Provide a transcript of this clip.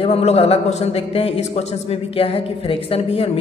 जब हम लोग अगला क्वेश्चन देखते हैं, इस क्वेश्चन में भी क्या है कि फ्रैक्शन भी है और।